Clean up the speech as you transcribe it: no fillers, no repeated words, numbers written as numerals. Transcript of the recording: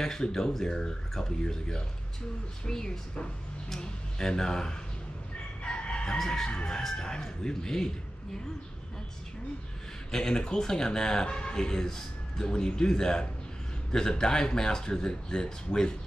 Actually dove there a couple years ago. 2-3 years ago, right? And that was actually the last dive that we've made. Yeah, that's true. And the cool thing on that is that when you do that, there's a dive master that's with